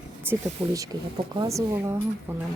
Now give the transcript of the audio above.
Ці тапулечки я показувала, вони.